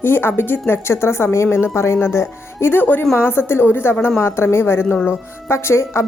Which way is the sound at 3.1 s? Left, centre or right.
Left.